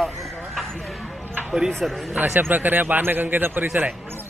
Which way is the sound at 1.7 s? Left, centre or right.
Centre.